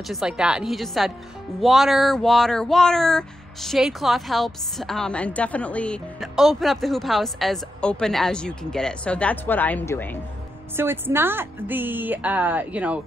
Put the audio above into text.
Just like that. And he just said, water, water, water, shade cloth helps, and definitely open up the Hoophouse as open as you can get it. So that's what I'm doing. So it's not the, you know,